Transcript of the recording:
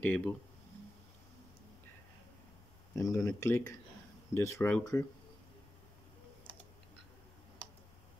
Table. I'm going to click this router.